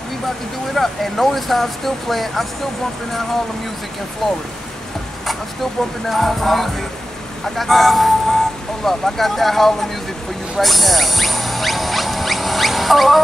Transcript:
We about to do it up. And notice how I'm still playing. I'm still bumping that Harlem music in Florida. I'm still bumping that Harlem music. I got that. Hold up. I got that Harlem music for you right now.